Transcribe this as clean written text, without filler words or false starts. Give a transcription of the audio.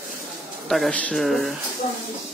大概是。